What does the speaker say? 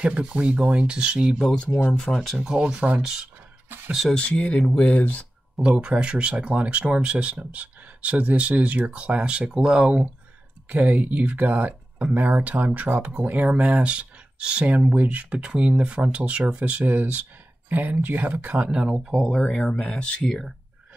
Typically going to see both warm fronts and cold fronts associated with low pressure cyclonic storm systems. So this is your classic low. Okay, you've got a maritime tropical air mass sandwiched between the frontal surfaces, and you have a continental polar air mass here.